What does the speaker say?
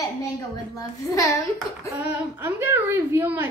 Mango would love them. I'm gonna reveal my